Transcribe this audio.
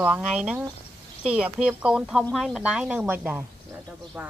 រាល់ថ្ងៃហ្នឹងជីវភាពកូនធំហើយម្ដាយនៅមិនដែរ? នៅតែពិបា។